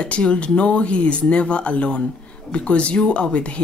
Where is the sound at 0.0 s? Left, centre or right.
Left.